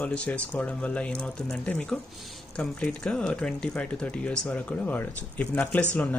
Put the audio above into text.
Polish చేసుకోవడం వల్ల ఏమవుతుందంటే మీకు కంప్లీట్గా 25 to 30 years వరకు కూడా వాడచ్చు. ఇప్పుడు నెక్లెస్లు ఉన్నాయి.